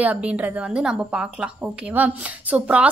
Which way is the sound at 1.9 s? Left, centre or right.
Right.